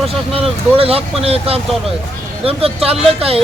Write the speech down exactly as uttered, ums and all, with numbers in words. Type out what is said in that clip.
प्रशासनानं डोळे झाकपणे हे काम चालू आहे. नेमकं चाललंय काय?